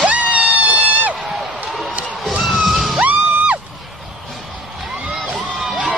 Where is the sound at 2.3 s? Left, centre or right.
Centre.